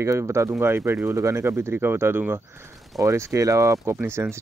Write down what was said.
भी बता दूंगा, आईपैड व्यू लगाने का भी तरीका बता दूंगा और इसके अलावा आपको अपनी।